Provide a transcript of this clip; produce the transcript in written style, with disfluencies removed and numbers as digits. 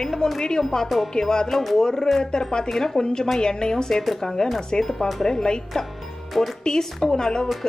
2-3 video பார்த்தோம், ஓகேவா? அதில் ஒருத்தர் பார்த்தீங்கன்னா கொஞ்சமாக எண்ணெயும் சேர்த்துருக்காங்க. நான் சேர்த்து பார்க்குறேன், லைட்டாக ஒரு டீஸ்பூன் அளவுக்கு.